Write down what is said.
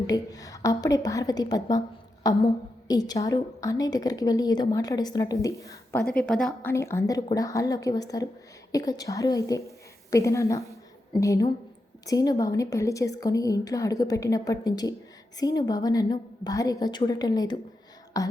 ఉంటే అప్పుడే పార్వతి పద్మ, అమ్మో ఈ చారు అన్నయ్య దగ్గరికి వెళ్ళి ఏదో మాట్లాడేస్తున్నట్టుంది, పదవే పద అని అందరూ కూడా హాల్లోకి వస్తారు. ఇక చారు అయితే, పెదనాన్న నేను సీనుబావని పెళ్లి చేసుకొని ఇంట్లో అడుగుపెట్టినప్పటి నుంచి సీనుబావ నన్ను భార్యగా చూడటం లేదు.